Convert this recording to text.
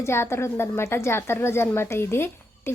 జాతర ఉందన్నమాట. జాతర రోజు అనమాట ఇది.